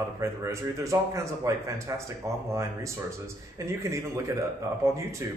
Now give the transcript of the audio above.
To pray the rosary. There's all kinds of like fantastic online resources, and you can even look it up on YouTube.